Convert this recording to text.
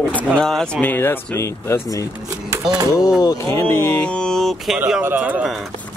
No, that's me. That's me. That's me. Oh, candy. Oh, candy all the time.